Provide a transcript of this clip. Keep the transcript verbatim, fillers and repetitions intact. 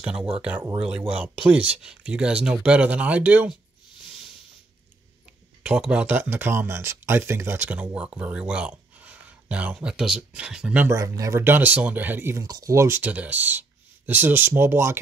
Gonna work out really well. Please, if you guys know better than I do, talk about that in the comments. I think that's gonna work very well. Now, that doesn't, remember, I've never done a cylinder head even close to this. This is a small block.